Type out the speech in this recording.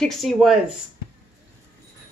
Pixie was.